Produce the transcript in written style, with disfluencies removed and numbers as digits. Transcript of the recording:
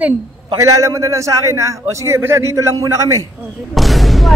Pakilala mo na lang sa akin ha. O sige, basta dito lang muna kami.